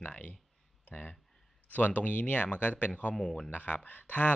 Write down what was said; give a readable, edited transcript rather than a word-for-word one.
ไหนนะส่วนตรงนี้เนี่ยมันก็จะเป็นข้อมูลนะครับ ถ้า